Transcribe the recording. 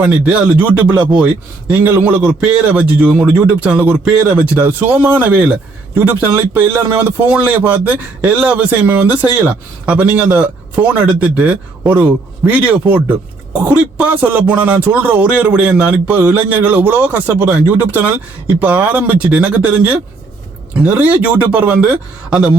பண்ணிட்டு அதில் யூடியூப்ல போய் நீங்கள் உங்களுக்கு ஒரு பேரை வச்சு, உங்களோட யூடியூப் சேனலுக்கு ஒரு பேரை வச்சுட்டு, அது சுகமான வேலை. யூடியூப் சேனல் இப்போ எல்லாருமே வந்து ஃபோன்லேயே பார்த்து எல்லா விஷயமுமே வந்து செய்யலாம். அப்போ நீங்கள் அந்த ஃபோன் எடுத்துட்டு ஒரு வீடியோ போட்டு, குறிப்பாக சொல்ல போனால் நான் சொல்கிற ஒரே ஒரு விடயம் தான், இப்போ இளைஞர்கள் எவ்வளோ கஷ்டப்படுறாங்க. யூடியூப் சேனல் இப்போ ஆரம்பிச்சுட்டு எனக்கு தெரிஞ்சு நிறைய யூடியூபர் வந்து அந்த